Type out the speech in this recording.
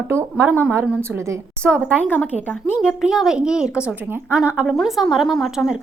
மட்டும் மரமா மாறணும்னு சொல்லுது. ஸோ அவ தயங்காம கேட்டா, நீங்க பிரியாவை இங்கேயே இருக்க சொல்றீங்க, ஆனா அவளை முழுசா மரமா மாற்றாம இருக்க.